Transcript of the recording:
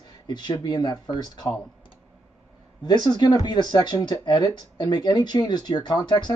It should be in that first column. This is going to be the section to edit and make any changes to your contact